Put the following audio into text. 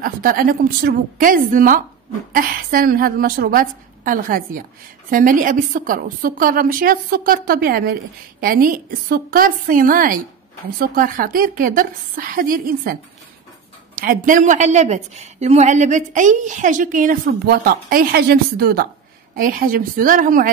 أفضل انكم تشربوا كاس الماء أحسن من هذه المشروبات الغازية، فمليئه بالسكر. والسكر ماشي هذا السكر الطبيعي، يعني سكر صناعي، يعني سكر خطير كيضر الصحة ديال الإنسان. عندنا المعلبات، المعلبات اي حاجة كاينه في البواطه، اي حاجة مسدودة، اي حاجة مسدودة راها.